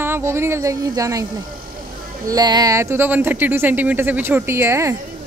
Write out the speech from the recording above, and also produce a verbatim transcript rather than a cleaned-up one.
हाँ वो भी निकल जाएगी, जाना इसमें। ले तू तो one thirty two centimetre से भी छोटी है।